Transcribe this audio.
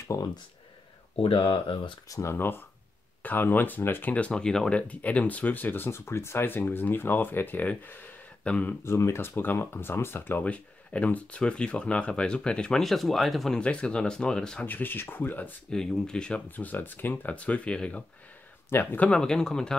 Bei uns. Oder was gibt's denn da noch? K19, vielleicht kennt das noch jeder. Oder die Adam 12 Serie, das sind so Polizeiserien gewesen, liefen auch auf RTL. So ein Mittagsprogramm am Samstag, glaube ich. Adam 12 lief auch nachher bei Super RTL. Ich meine nicht das Uralte von den 60ern, sondern das Neuere. Das fand ich richtig cool als Jugendlicher, beziehungsweise als Kind, als Zwölfjähriger. Ja, ihr könnt mir aber gerne einen Kommentar